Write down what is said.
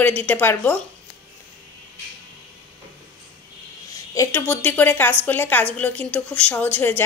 করে দিতে পারবো। একটু বুদ্ধি করে কাজ করলে কাজগুলো কিন্তু খুব সহজ হয়ে যায়।